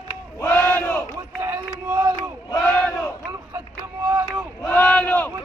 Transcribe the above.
والو، والتعليم والو والو، والمقدم والو والو.